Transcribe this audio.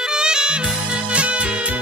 (no speech)